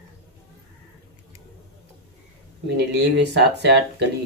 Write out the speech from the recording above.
मैंने लिए हुए 7 से 8 कली।